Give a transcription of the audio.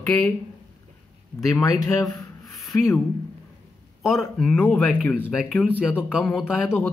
Okay, they might have few or no vacuoles. Vacuoles या तो कम होता है तो।